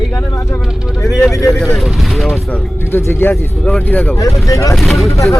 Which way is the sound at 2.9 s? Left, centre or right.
Left.